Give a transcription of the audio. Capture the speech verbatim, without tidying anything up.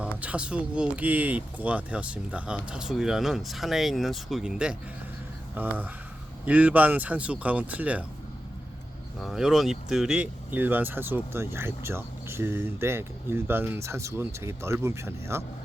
어, 차수국이 입고가 되었습니다. 아, 차수국이라는 산에 있는 수국인데 어, 일반 산수국하고는 틀려요. 어, 요런 잎들이 일반 산수국보다 얇죠. 길인데 일반 산수국은 되게 넓은 편이에요.